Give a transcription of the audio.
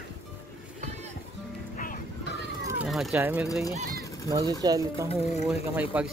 यहाँ चाय मिल रही है। मैं जो चाय लेता हूँ वो है कि हमारी पाकिस्तान।